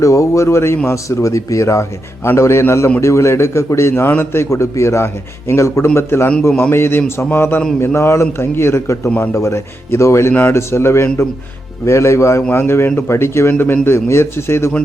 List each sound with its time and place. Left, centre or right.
0.0 s speech: left
1.2 s speech: left
4.4 s a man's voice: left
9.0 s a man's voice: left
9.3 s speech: left